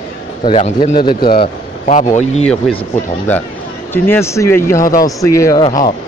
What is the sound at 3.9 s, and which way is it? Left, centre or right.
Speech, centre.